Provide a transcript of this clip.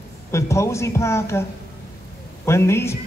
With Posie Parker. When these